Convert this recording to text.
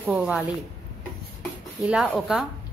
కోవాలి. ఇలా ఒక